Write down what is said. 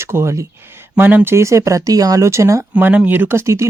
మనం చేసే ప్రతి ఆలోచన మనం ఎరుక స్థితి.